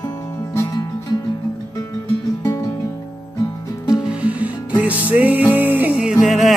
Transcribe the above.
Please say that I